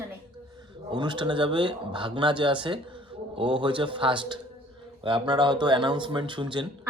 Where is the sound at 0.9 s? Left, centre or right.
Centre.